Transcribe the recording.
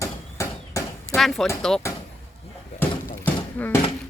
บ้านฝนตก